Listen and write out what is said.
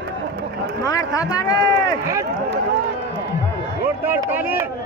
मार थापा रे। जोरदार ताली।